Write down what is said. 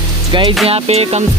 guys यहाँ पे कम से